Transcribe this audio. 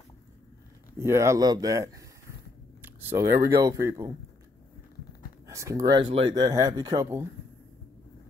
Yeah, I love that. So there we go, people. Let's congratulate that happy couple.